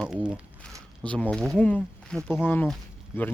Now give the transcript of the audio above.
У зимову гуму непогано.